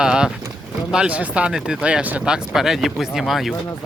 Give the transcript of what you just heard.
Далі станете, то я ще так спереді познімаю.